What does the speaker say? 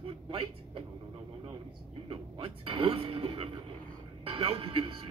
Right? No, no, no, no, no. You know what? First, you don't have your voice. Now you get a